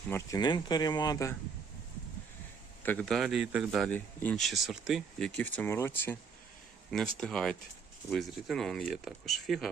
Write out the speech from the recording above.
Мартиненка Ремада. Так далі і так далі. Інші сорти, які в цьому році не встигають визріти. Ну, вон є також фіга.